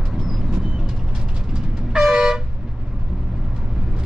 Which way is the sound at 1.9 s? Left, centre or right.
Right.